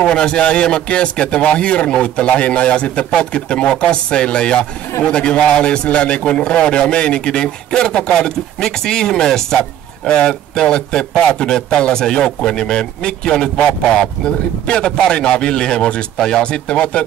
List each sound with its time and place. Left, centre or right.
0.0 s a man's voice: centre